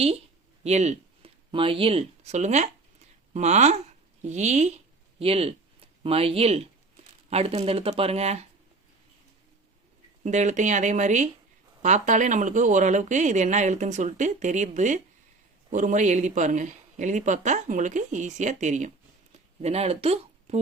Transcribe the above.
L, மயில். சொல்லுங்க. ம இ எல், மயில். அடுத்து இந்த எழுத்தை பாருங்க. இந்த எழுத்தையும் அதே மாதிரி பார்த்தாலே நம்மளுக்கு ஓரளவுக்கு இது என்ன எழுத்துன்னு சொல்லிட்டு தெரியுது. ஒரு முறை எழுதி பாருங்க. எழுதி பார்த்தா உங்களுக்கு ஈஸியாக தெரியும். இது என்ன எழுத்து?